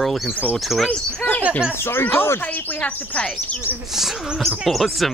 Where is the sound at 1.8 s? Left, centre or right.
Left.